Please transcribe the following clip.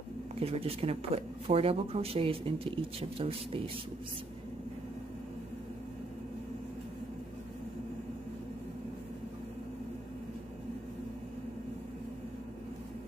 because we're just going to put 4 double crochets into each of those spaces.